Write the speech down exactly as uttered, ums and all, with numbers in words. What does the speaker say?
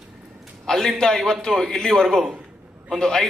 ಅಲ್ಲಿಂದ ಇವತ್ತು ಇಲ್ಲಿವರೆಗೂ ಒಂದು ಐದು.